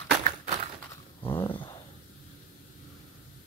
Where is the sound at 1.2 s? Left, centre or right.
Centre.